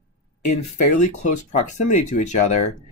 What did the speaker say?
in fairly close proximity to each other.